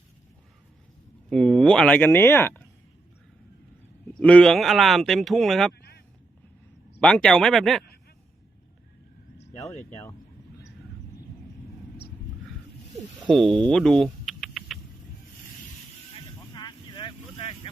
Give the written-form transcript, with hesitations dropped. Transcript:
โอ้โหอะไรกันเนี่ย เหลืองอลามเต็มทุ่งเลยครับ บางแจ๋วไหมแบบเนี้ย แจ๋วเดี๋ยวแจ๋ว โหดู